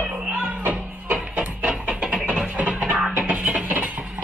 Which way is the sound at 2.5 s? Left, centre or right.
Right.